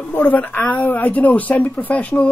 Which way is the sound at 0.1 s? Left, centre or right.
Left.